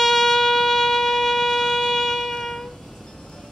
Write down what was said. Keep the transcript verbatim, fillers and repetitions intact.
(no speech)